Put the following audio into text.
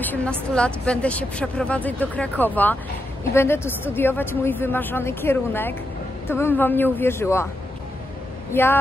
18 lat będę się przeprowadzać do Krakowa i będę tu studiować mój wymarzony kierunek, to bym wam nie uwierzyła. Ja